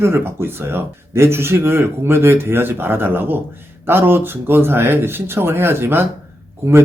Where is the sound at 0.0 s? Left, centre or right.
Right.